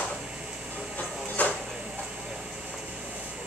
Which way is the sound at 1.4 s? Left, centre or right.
Left.